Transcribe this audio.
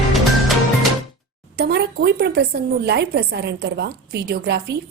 તમારા કોઈ પણ પ્રસંગનું લાઈવ પ્રસારણ કરવા, વિડીયોગ્રાફી.